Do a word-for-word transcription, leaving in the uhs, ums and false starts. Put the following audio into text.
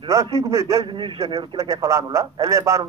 Já cinco meses, dez de mês de janeiro, que ele quer falar lá, ele é.